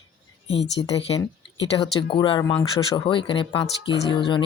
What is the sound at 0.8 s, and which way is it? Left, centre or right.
Speech, left.